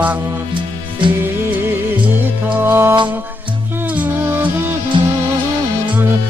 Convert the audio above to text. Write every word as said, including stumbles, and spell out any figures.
ง สี ทอง